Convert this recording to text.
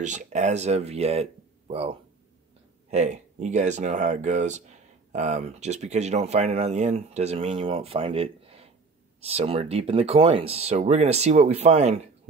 As of yet. Well, hey, you guys know how it goes. Just because you don't find it on the end doesn't mean you won't find it somewhere deep in the coins. So we're going to see what we find.